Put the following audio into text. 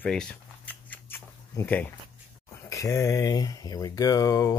Face. Okay. Okay, here we go.